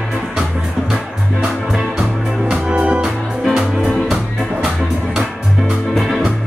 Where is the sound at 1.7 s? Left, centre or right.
Centre.